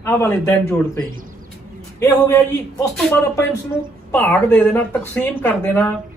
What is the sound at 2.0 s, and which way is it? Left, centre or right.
Speech, centre.